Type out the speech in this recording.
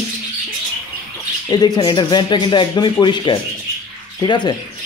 এই দেখছেন এটার ভেন্টটা কিন্তু একদমই পরিষ্কার, ঠিক আছে।